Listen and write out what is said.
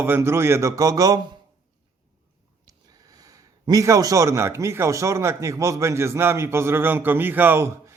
Wędruje do kogo? Michał Szornak. Michał Szornak, niech moc będzie z nami. Pozdrowionko, Michał.